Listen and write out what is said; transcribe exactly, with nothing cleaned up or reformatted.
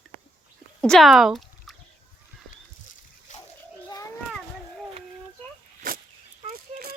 যাও।